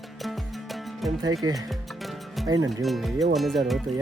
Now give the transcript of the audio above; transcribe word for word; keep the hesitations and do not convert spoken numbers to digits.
એમ થાય કે આઈને રહેવું હોય એવો નજારો હતો.